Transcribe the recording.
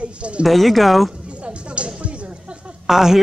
There you go. I hear.